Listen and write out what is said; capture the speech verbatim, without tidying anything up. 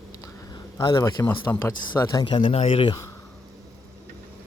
Hadi bakayım aslan parçası, zaten kendini ayırıyor.